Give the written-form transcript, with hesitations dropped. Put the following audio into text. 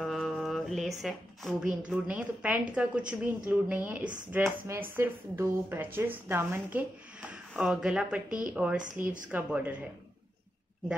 Less है, वो भी इंक्लूड नहीं है। तो पैंट का कुछ भी इंक्लूड नहीं है इस ड्रेस में, सिर्फ दो पैचेस दामन के और गला पट्टी और स्लीव्स का बॉर्डर है।